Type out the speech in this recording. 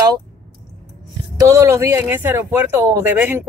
Todos los días en ese aeropuerto o de vez en cuando.